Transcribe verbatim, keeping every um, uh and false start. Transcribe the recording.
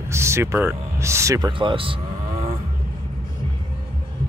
Super, super close.